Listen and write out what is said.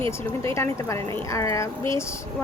নিয়েছিল, কিন্তু এটা নিতে পারে নাই। আর বেশ।